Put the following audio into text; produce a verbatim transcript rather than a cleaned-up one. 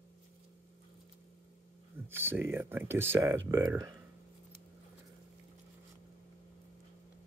Let's see, I think this side's better.